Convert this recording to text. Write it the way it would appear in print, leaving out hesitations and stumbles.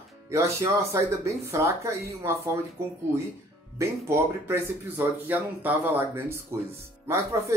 Eu achei uma saída bem fraca e uma forma de concluir bem pobre para esse episódio que já não tava lá grandes coisas. Mas para